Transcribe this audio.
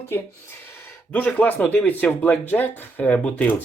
Дуже класно дивиться в Black Jack бутилці.